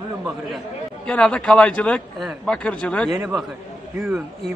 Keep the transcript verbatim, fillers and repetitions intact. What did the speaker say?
Bakır'da. Genelde kalaycılık, Evet. bakırcılık. Yeni bakır. Düğüm,